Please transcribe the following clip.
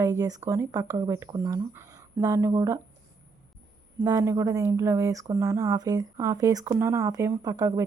Fry చేసుకొని పక్కకు పెట్టుకున్నాను. దాన్ని కూడా దీంట్లో వేసుకున్నాను. హాఫ్ వేసుకున్నాను, హాఫ్ ఏమో పక్కకు.